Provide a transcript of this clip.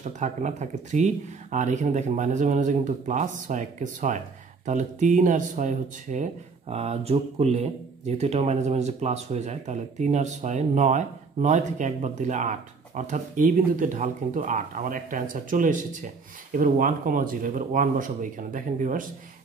থাকে না, থাকে 3। আর এখানে দেখেন মাইনাসে মাইনাসে কিন্তু প্লাস, 6 1 6, তাহলে 3 আর 6 হচ্ছে যোগ করলে, যেহেতু এটাও মাইনাসে মাইনাসে প্লাস হয়ে যায়, তাহলে 3 আর 6 9, 9 থেকে একবার দিলে 8, অর্থাৎ এই বিন্দুতে ঢাল কিন্তু 8। আবার একটা অ্যান্সার চলে এসেছে। এবার 1, 0, এবার 1 বসাবো এখানে। দেখেন ভিউয়ার্স,